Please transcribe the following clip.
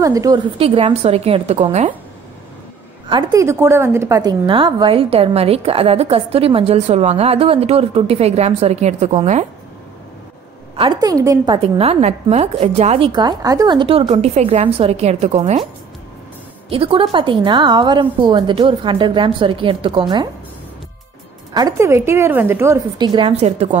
வந்துட்டு ஒரு 50 கிராம்ஸ் வரைக்கும் எடுத்துக்கோங்க. அடுத்து இது கூட வந்துட்டு பார்த்தீங்கன்னா வைல்ட் டர்மரிக், அதாவது கஸ்தூரி மஞ்சள் சொல்லுவாங்க, அது வந்துட்டு ஒரு 25 கிராம்ஸ் வரைக்கும் எடுத்துக்கோங்க. அடுத்த இன்கிரீடியன்ட் பார்த்தீங்கன்னா நட்மக், ஜாதிக்காய், அது வந்துட்டு ஒரு 25 கிராம்ஸ் வரைக்கும் எடுத்துக்கோங்க. இது கூட பார்த்தீங்கன்னா ஆவாரம் பூ வந்துட்டு ஒரு 100 கிராம்ஸ் வரைக்கும் எடுத்துக்கோங்க. அடுத்து வெட்டிவேர் வந்துட்டு ஒரு 50 கிராம்ஸ் எடுத்துக்கோங்க.